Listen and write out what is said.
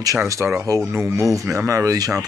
I'm trying to start a whole new movement. I'm not really trying to.